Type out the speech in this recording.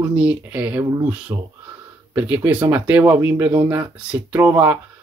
Turni è un lusso, perché questo Matteo a Wimbledon, se trova